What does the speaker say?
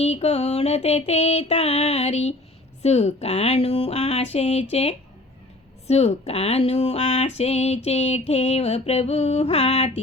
कोण तेथे तारी. सुकाणू आशेचे, सुकाणू आशेचे ठेव प्रभू हाती.